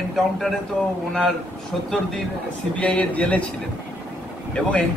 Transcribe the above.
এনকাউন্টারে তো ওনার 70 দিন সিবিআই এর জেলে ছিলেন এবং।